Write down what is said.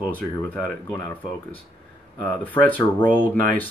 Closer here without it going out of focus. The frets are rolled nicely.